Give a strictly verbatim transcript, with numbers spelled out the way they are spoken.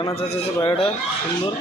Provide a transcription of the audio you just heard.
আছে পায়রাটা সুন্দর।